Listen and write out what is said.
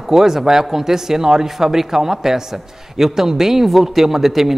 Coisa vai acontecer na hora de fabricar uma peça. Eu também vou ter uma determinada